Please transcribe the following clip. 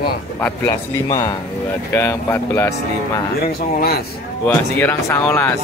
14.5. Harga 14.5. Ireng 19. Wah, sing ireng 19.